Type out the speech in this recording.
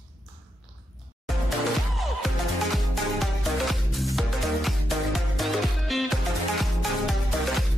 (no speech)